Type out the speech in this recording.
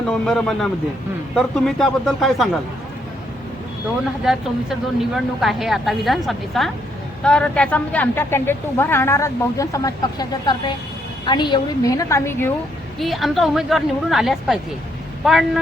November महिन्यामध्ये, तर तुम्ही त्याबद्दल काय सांगाल? 2024चा जो निवडणूक आहे आता विधानसभेचा, तर त्याच्यामध्ये आमच्या कॅन्डिडेट उभा राहणारच बहुजन समाज पक्षाच्या तर्फे आणि एवढी मेहनत आम्ही घेऊ की आमचा उमेदवार निवडून आल्याच पाहिजे. पण.